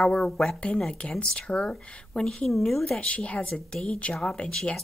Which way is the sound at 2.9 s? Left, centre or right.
Left.